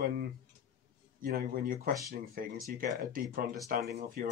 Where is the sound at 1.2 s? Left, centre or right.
Right.